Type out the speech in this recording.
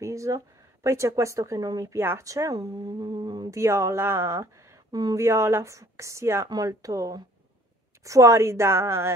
viso. Poi c'è questo che non mi piace, un viola fucsia molto fuori da.